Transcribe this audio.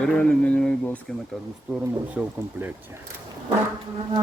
Алюминиевые доски на каждую сторону, все в комплекте.